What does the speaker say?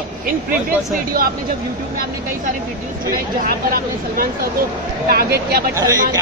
In previous video आपने जब YouTube में आपने कई सारे वीडियोस बनाए जहां पर आपने सलमान सर को टारगेट किया, बट सलमान।